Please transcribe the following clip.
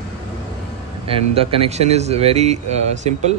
And the connection is very simple.